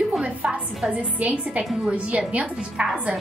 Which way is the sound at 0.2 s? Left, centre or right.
Right.